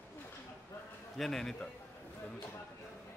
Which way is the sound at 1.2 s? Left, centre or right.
Centre.